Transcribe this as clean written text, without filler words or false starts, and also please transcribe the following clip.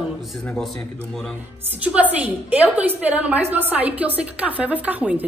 Esses negocinhos aqui do morango. Se, tipo assim, eu tô esperando mais do açaí, porque eu sei que o café vai ficar ruim, entendeu?